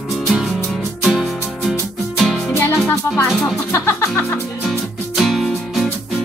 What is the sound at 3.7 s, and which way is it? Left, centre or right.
Music, left.